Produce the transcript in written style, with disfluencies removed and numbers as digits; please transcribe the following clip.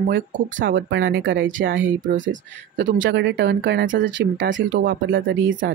त्यामुळे खूप सावधपणाने करायची आहे ही प्रोसेस. जर तुमच्याकडे टर्न करण्याचा जर चिमटा असेल तो वापरला तरीही चालेल.